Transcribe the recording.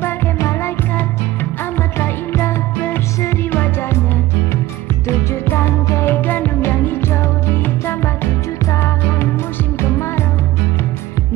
Bagai malaikat, amatlah indah berseri wajahnya. Tujuh tangkai gandum yang hijau ditambah 7 tahun musim kemarau.